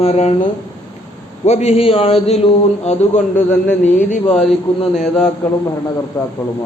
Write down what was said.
വബിഹി ആദിലൂൻ, അതുകൊണ്ട് തന്നെ നീതി പാലിക്കുന്ന നേതാക്കളും ഭരണകർത്താക്കളുമാണ്.